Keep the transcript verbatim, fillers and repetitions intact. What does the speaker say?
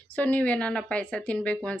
So ನೀವೇನಾನ ಪಾಯಸ ತಿನ್ನಬೇಕು.